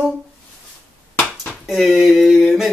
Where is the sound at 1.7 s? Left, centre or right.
Centre.